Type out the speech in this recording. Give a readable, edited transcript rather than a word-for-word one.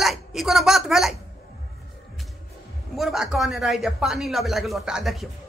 ई कोनो बात भेलै? बुढ़बा कहने रहै जे पानी लबे लागे लोटा, देखियौ।